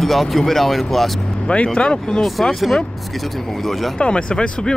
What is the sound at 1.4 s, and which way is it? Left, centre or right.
Speech, left.